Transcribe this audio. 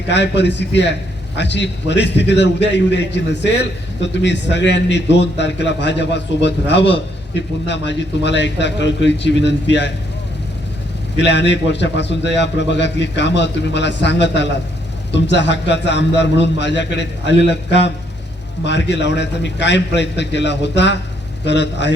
काय परिस्थिती आहे. अशी परिस्थिती जर उद्या येऊ द्यायची नसेल तर तुम्ही सगळ्यांनी 2 तारखेला भाजपा सोबत राहावं, ही पुन्हा माझी तुम्हाला एकदा कळकळीची विनंती आहे. गेल्या अनेक वर्षापासून जर या प्रभागातली कामं तुम्ही मला सांगत आलात, तुमचा हक्काचा आमदार म्हणून माझ्याकडे आलेलं काम मार्गी लावण्याचा मी कायम प्रयत्न केला होता, करत आहे.